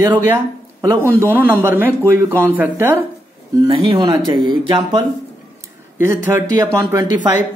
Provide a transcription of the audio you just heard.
Clear हो गया? मतलब उन दोनों नंबर में कोई भी कॉमन फैक्टर नहीं होना चाहिए। एग्जाम्पल जैसे 30 अपॉन 25।